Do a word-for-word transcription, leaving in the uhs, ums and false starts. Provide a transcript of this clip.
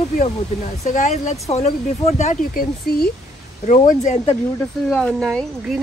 చూపించబోతున్నా. So guys, let's follow. Before that, you can see roads ఎంత బ్యూటిఫుల్గా ఉన్నాయి, green.